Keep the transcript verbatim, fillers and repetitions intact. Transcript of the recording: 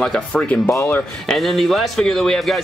Like a freaking baller. And then the last figure that we have, guys,